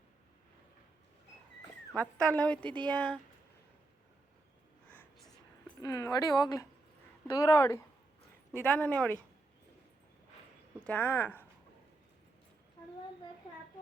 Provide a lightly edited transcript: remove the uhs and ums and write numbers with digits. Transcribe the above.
ಮತ್ತಲ್ಲ ಹೋಯ್ತಿದೀಯಾ? ಹ್ಞೂ, ಹೊಡಿ, ಹೋಗ್ಲಿ, ದೂರ ಹೊಡಿ, ನಿಧಾನನೇ ಹೊಡಿ, ಆಯ್ತಾ?